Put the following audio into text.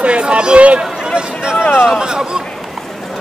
4분. 4분.